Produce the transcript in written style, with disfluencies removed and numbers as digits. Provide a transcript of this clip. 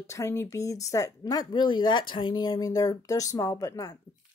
Tiny beads that, not really that tiny. I mean, they're small, but not.